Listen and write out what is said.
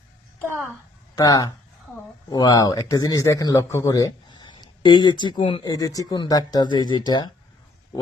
তা। তা। ওয়াও, একটা জিনিস দেখেন লক্ষ্য করে, এই যে চিকুন দাগটা, যে এটা।